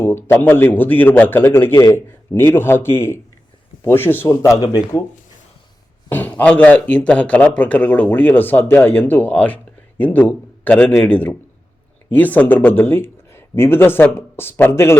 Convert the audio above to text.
ತಮ್ಮಲ್ಲಿ ಹುದುಗಿರುವ ಕಲೆಗಳಿಗೆ ನೀರು ಹಾಕಿ ಪೋಷಿಸುವಂತಾಗಬೇಕು. ಆಗ ಇಂತಹ ಕಲಾ ಪ್ರಕಾರಗಳು ಉಳಿಯಲು ಸಾಧ್ಯ ಎಂದು ಕರೆ ನೀಡಿದರು. ಈ ಸಂದರ್ಭದಲ್ಲಿ ವಿವಿಧ ಸ್ಪರ್ಧೆಗಳಲ್ಲಿ.